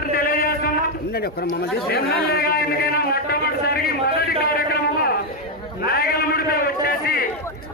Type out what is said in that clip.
తెలియజేస్తున్నాం. ఎమ్మెల్యేగా ఎన్నికైన మొట్టమొదటిసారికి మొదటి కార్యక్రమంలో నాయకుల వచ్చేసి.